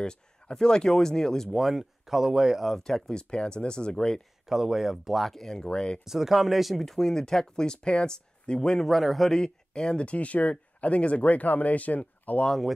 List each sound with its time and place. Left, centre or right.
0.0 s speech: left
1.6 s speech: centre
2.8 s speech: centre
4.5 s speech: centre
5.5 s speech: centre
6.0 s speech: centre
6.8 s speech: centre
8.7 s speech: centre
9.3 s speech: centre
10.0 s speech: left